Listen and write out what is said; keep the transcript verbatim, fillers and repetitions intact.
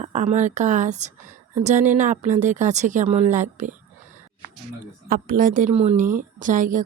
আমার কাজ জানি না আপনাদের কাছে কেমন লাগবে, আপনাদের মনে জায়গা।